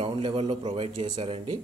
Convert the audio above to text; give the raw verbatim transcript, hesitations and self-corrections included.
Ground లెవెల్లో provide చేశారండి.